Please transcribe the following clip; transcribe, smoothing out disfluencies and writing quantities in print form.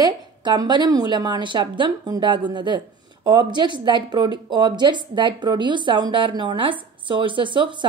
കമ്പനം മൂലമാണ് ശബ്ദം ഉണ്ടാകുന്നത്. Objects that produce sound are known as sources of.